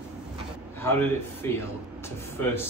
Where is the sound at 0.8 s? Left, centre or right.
Centre.